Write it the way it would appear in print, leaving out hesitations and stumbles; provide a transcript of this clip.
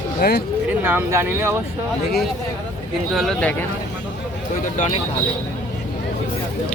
হ্যাঁ। এটির নাম জানি না অবশ্য। দেখি। কিন্তু হলো দেখেন, কবিতরটা অনেক ভালো।